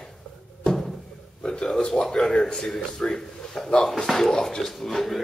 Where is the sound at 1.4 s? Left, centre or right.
Centre.